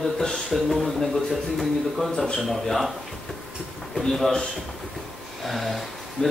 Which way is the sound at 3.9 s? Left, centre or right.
Centre.